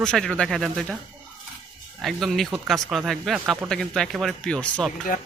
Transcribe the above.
পুরো শাড়িটা একটু দেখায় দেন তো, এটা একদম নিখুঁত কাজ করা থাকবে। আর কাপড়টা কিন্তু একেবারে পিওর সফট।